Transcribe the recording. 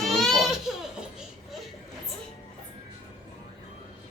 Rumfahren.